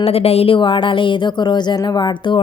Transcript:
అన్నది డైలీ వాడాలి, ఏదో ఒక రోజైనా వాడుతూ.